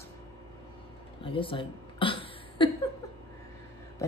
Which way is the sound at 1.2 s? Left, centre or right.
Left.